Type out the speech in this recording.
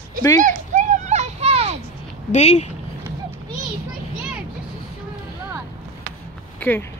Bee? It's on my head. Bee? It's a bee. It's right there. This is so rock. Okay.